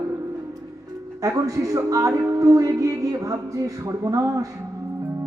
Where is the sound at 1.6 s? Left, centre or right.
Right.